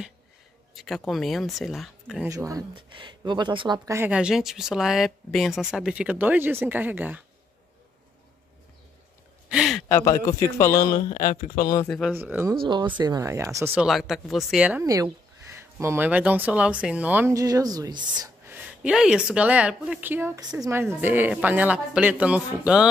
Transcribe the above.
Ficar comendo, sei lá, ficar enjoado. Eu vou botar o celular pra carregar. Gente, o celular é benção, sabe? Fica 2 dias sem carregar. Ela fala que eu fico falando assim, eu não sou você, mas seu celular que tá com você era meu. Mamãe vai dar um celular pra você, em nome de Jesus. E é isso, galera. Por aqui é o que vocês mais vê. Panela preta no fogão.